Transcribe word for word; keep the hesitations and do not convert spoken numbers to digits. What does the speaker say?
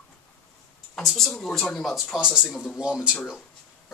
And specifically, what we're talking about is processing of the raw material.